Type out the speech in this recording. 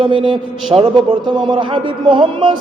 জমিনে সর্বপ্রথম আমার হাবিব মুহাম্মদ।